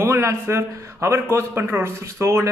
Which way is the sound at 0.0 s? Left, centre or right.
Right.